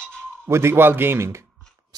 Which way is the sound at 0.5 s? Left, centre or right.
Right.